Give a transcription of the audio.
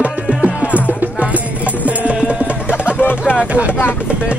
Buka.